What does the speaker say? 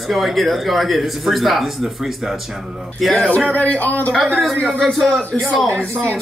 Let's go and get it. Let's go and get it. It's a freestyle. This is the freestyle channel though. Yeah, yes, sir, baby. On the after this, we gonna go to his song.